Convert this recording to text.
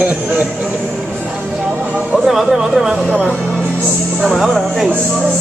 Otra más, otra más, otra más, otra más. Otra más, ahora, ok.